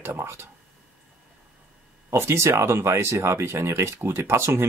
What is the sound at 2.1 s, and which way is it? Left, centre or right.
Speech, right.